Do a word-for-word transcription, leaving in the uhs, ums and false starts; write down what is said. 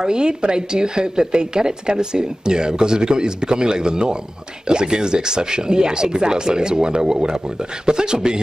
But I do hope that they get it together soon. Yeah, because it's becoming, it's becoming like the norm as Yes. against the exception. You Yeah, know, so people are starting to wonder what would happen with that. But thanks for being here.